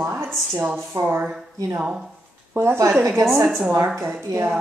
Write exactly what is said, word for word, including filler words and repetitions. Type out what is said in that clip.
Lot still for, you know, but Well, that's what they're going I guess that's a for. market, yeah.